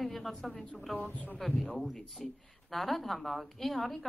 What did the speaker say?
ვიღაცა, ვინც უბრალოდ სულელია, უვიცი. ნარადჰამა კი არის.